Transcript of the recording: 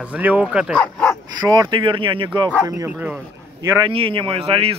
Злюка ты. Шорты верни, а не гавкай мне, блядь. И ранение мое зализывай.